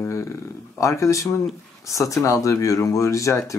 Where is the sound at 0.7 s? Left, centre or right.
Left.